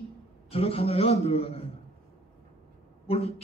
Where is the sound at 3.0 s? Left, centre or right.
Centre.